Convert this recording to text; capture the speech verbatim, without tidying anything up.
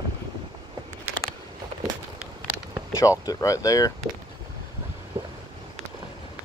Chalked it right there.